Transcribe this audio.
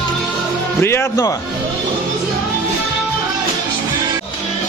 Приятного!